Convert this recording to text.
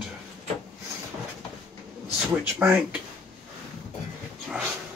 Switch bank.